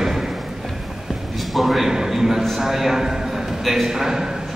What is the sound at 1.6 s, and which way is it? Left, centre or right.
A man's voice, centre.